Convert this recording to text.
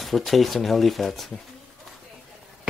For taste and healthy fats.